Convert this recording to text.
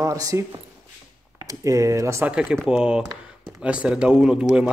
Marsi, e la sacca che può essere da 1, 2,